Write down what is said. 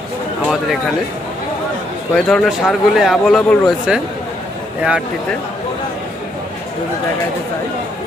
আমাদের এখানে। তো এই ধরনের সারগুলি অ্যাভেলেবল রয়েছে এই হাটটিতে, যদি দেখাইতে চাই।